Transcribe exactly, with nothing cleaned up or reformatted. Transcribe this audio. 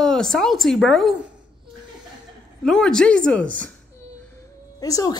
Uh, salty, bro. Lord Jesus. It's okay.